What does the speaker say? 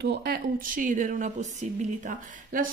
È uccidere una possibilità.